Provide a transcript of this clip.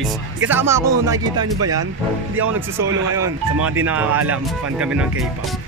Kasama ako, nakikita nyo ba yan? Hindi ako nagsusolo ngayon. Sa mga di nakakaalam, fan kami ng K-pop.